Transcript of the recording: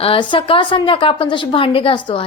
सकाळ संध्याकाळ आपण जशी भांडे घासतो.